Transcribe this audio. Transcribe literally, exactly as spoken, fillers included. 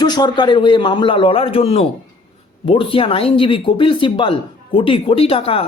সরকারের হয়ে মামলা লড়ার জন্য বর্ষিয়ান আইনজীবী কপিল সিব্বল কোটি কোটি টাকা।